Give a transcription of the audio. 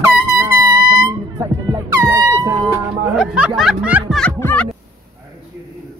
White lines, I mean the type that like the nighttime. I heard you got a man, but who in the I didn't see it either.